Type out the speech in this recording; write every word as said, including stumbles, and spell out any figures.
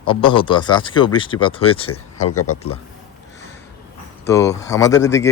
অব্যাহত আছে। আজকেও বৃষ্টিপাত হয়েছে হালকা পাতলা। তো আমাদের এদিকে।